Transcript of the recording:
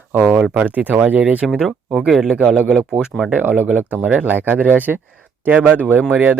ભરતી થવા જઈ રહી છે મિત્રો. ઓકે, એટલે કે અલગ અલગ પોસ્ટ માટે અલગ અલગ તમારે લાયકાત રહ્યા છે. ત્યારબાદ વયમર્યાદા.